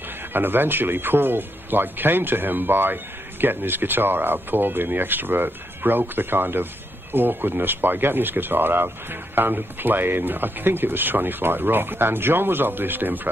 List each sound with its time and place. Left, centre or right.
0.3 s speech: right